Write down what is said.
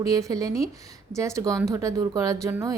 পুড়িয়ে ফেলেনি, জাস্ট গন্ধটা দূর করার জন্য।